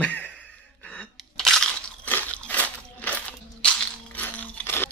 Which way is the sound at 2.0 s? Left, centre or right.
Left.